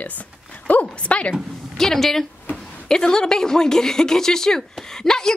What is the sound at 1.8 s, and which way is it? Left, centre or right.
A woman's voice, centre.